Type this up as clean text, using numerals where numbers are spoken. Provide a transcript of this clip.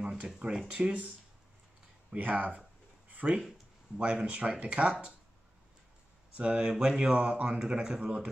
On to grade 2s, we have 3 Wyvern Strike Decat. So when you're on Dragonica Overlord.